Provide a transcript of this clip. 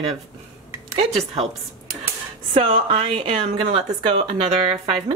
It just helps. So I am gonna let this go another 5 minutes.